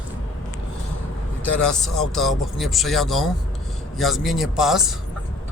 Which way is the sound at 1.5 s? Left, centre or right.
Centre.